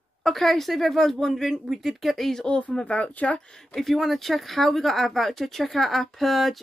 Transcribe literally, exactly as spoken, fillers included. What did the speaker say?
Okay, so if everyone's wondering, we did get these all from a voucher. If you want to check how we got our voucher, check out our Purge.